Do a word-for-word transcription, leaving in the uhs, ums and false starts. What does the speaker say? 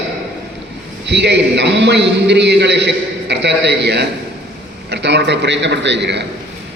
ಹೀಗಾಗಿ ನಮ್ಮ ಇಂದ್ರಿಯಗಳ ಶಕ್ತಿ ಅರ್ಥ ಆಗ್ತಾ ಇದೆಯಾ? ಅರ್ಥ ಮಾಡ್ಕೊಳ್ಳೋ ಪ್ರಯತ್ನ ಪಡ್ತಾ ಇದ್ದೀರಾ?